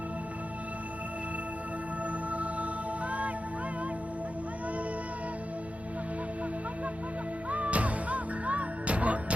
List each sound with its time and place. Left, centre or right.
2.3 s music: right
7.5 s music: right